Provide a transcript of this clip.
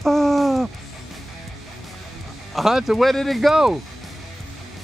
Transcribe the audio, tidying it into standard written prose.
Oh. Hunter, where did it go?